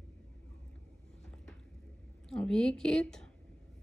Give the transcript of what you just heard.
A végét.